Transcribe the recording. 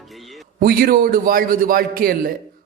உயிரோடு வாழ்வது வாழ்க்கை அல்ல.